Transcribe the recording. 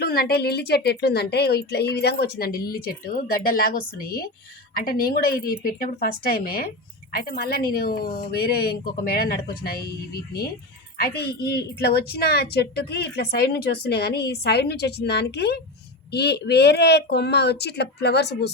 ఎట్లుందంటే లిల్లీ చెట్టు ఎట్లుందంటే ఇట్లా ఈ విధంగా వచ్చిందండి. లిల్లీ చెట్టు గడ్డల్లాగా వస్తున్నాయి. అంటే నేను కూడా ఇది పెట్టినప్పుడు ఫస్ట్ టైమే. అయితే మళ్ళీ నేను వేరే ఇంకొక మేడం నడుకొచ్చిన ఈ వీటిని. అయితే ఈ ఇట్లా వచ్చిన చెట్టుకి ఇట్లా సైడ్ నుంచి వస్తున్నాయి, కానీ ఈ సైడ్ నుంచి వచ్చిన దానికి ఈ వేరే కొమ్మ వచ్చి ఇట్లా ఫ్లవర్స్ పూస్తుంది.